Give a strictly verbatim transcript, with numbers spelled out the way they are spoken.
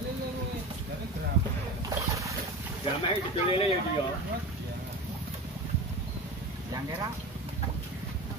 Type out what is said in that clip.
Lele kuwi, jare gram. Grameh iki lele ya iki ya. Yang kira.